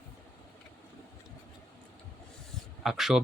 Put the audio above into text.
Akshobhya.